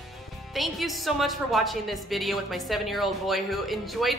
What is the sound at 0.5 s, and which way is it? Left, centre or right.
A woman's voice, centre.